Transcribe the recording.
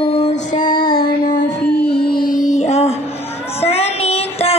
Insana fi ahsani.